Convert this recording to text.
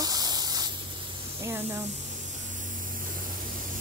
And